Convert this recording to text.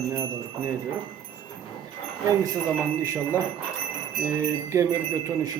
Ne yaparız, ne ediyoruz. En kısa zamanda inşallah demir beton işi.